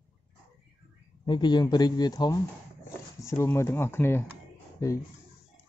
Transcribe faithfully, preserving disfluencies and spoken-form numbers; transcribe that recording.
នេះគឺយើងពង្រីកវាធំស្រួលមើលទាំងអស់គ្នា។ ហើយ។